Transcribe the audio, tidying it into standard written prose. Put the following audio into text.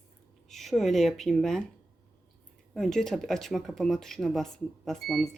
Şöyle yapayım ben. Önce tabii açma kapama tuşuna basmamız